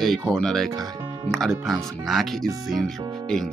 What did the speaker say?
Ey'khona la ekhaya, ngiqale phansi ngakhe izindlu.